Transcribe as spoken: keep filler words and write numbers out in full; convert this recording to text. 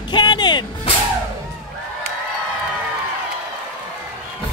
Cannon!